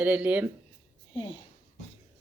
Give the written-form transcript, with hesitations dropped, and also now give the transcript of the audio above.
Verelim. He.